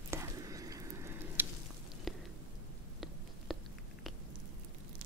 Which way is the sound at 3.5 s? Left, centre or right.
Centre.